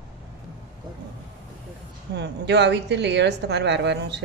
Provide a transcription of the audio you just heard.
જો આવી રીતે લેયર્સ તમારે વારવાનું છે.